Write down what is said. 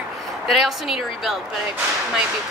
That I also need to rebuild, but I might be